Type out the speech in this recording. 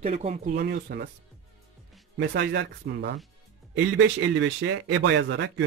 Telekom kullanıyorsanız mesajlar kısmından 5555'e EBA yazarak.